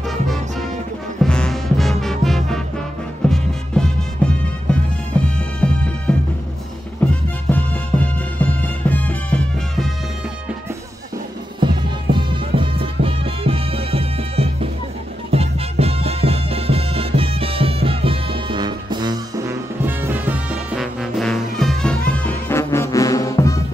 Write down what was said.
(no speech)